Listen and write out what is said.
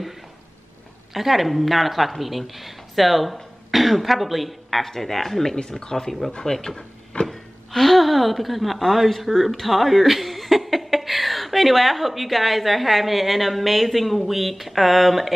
I got a 9 o'clock meeting, so probably after that. I'm gonna make me some coffee real quick. Oh, because my eyes hurt, I'm tired. But anyway, I hope you guys are having an amazing week.